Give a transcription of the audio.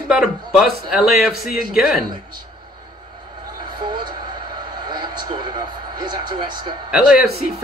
About to bust LAFC again. LAFC.